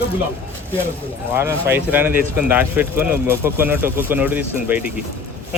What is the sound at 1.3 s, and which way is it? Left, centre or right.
Speech, centre.